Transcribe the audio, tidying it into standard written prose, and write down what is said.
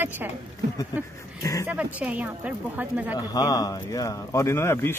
अच्छा है, सब अच्छे हैं यहाँ पर, बहुत मजा करते हैं। हाँ या, और इन्होंने अभी।